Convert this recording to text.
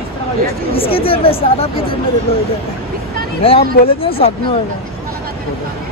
इसके जेब में, स्टार्टअप के जेब में देखो इधर। नहीं, हम बोले थे ना साथ में होगा।